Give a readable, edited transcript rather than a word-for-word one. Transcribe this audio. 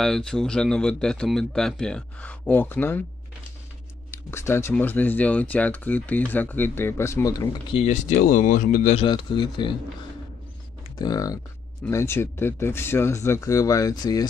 Уже на вот этом этапе окна. Кстати, можно сделать и открытые, и закрытые. Посмотрим, какие я сделаю. Может быть, даже открытые. Так, значит, это все закрывается.